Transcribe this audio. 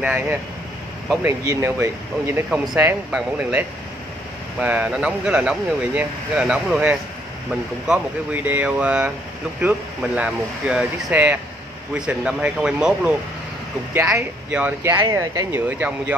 Nay ha, bóng đèn zin nè quý vị, bóng đèn zin nó không sáng bằng bóng đèn led mà nó nóng, rất là nóng nha quý vị nha, rất là nóng luôn ha. Mình cũng có một cái video lúc trước mình làm một chiếc xe Vision năm 2021 luôn, cũng cháy do nó cháy nhựa trong do.